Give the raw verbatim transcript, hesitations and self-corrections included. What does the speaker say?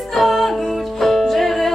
Стануть.